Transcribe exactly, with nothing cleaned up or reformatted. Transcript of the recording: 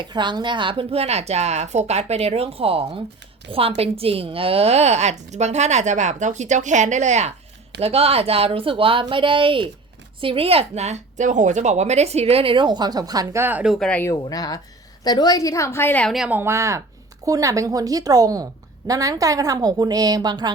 ครั้งนะคะ เพื่อนๆอาจจะโฟกัสไปในเรื่องของความเป็นจริง เอออาจบางท่านอาจจะแบบเจ้าคิดเจ้าแค้นได้เลยอะ่ะ แล้วก็อาจจะรู้สึกว่าไม่ได้ซีเรียสนะ จะโหจะบอกว่าไม่ได้ซีเรียสในเรื่องของความสัมพันธ์ก็ดูกระไรอยู่นะคะ แต่ด้วยทิศทางไพ่แล้วเนี่ยมองว่าคุณน่ะเป็นคนที่ตรง ดังนั้นการกระทำของคุณเองบางครั้ง